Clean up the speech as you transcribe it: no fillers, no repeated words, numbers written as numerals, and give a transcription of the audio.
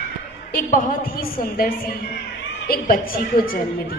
एक बहुत ही सुंदर सी एक बच्ची को जन्म दिया।